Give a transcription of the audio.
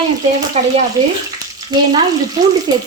தேவை கிடையாது, ஏன்னா இது பூண்டு சேர்த்து.